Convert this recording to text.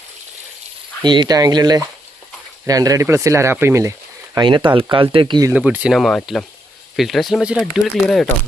ഈ ടാങ്കിലുള്ള 2.5 അടി പ്ലസ്സിൽ അരാപ്പയുമില്ലേ, അതിനെ തൽക്കാലത്തേക്ക് ഇരുന്ന് പിടിച്ചിനാ മാറ്റണം. ഫിൽട്രേഷൻ വെച്ചിട്ട് അടിപൊളി ക്ലിയർ ആയി കേട്ടോ.